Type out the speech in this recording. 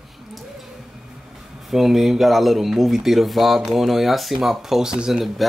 Feel me? We got our little movie theater vibe going on. Y'all see my posters in the back.